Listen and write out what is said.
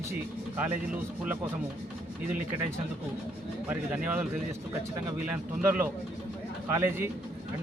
కాలేజీలు, స్కూళ్ళ కోసము నిధుల్ని కేటాయించినందుకు వారికి ధన్యవాదాలు తెలియజేస్తూ, ఖచ్చితంగా వీలైనంత తొందరలో కాలేజీ.